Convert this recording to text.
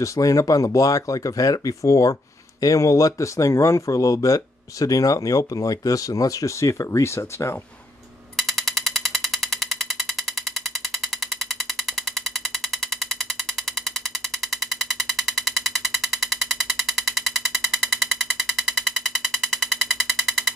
Just laying up on the block like I've had it before, and we'll let this thing run for a little bit, sitting out in the open like this, and let's just see if it resets now.